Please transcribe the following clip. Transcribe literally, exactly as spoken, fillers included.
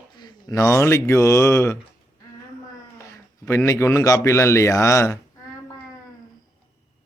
நாளைக்கோ? ஆமா. இப்போ இன்னைக்கு ஒன்றும் காப்பியெல்லாம் இல்லையா? ஆமா.